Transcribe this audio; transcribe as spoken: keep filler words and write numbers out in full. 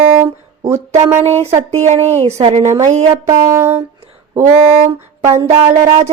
உத்தமனே சத்தியனே சரணமையப்பா. ஓம் பந்தாளராஜ.